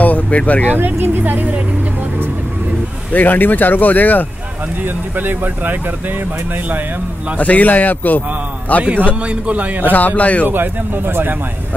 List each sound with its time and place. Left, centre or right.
0.0 s speech: left
0.7 s speech: right
3.1 s speech: left
4.8 s speech: right
7.3 s speech: left
8.9 s a man's voice: right
9.8 s speech: left
10.5 s speech: right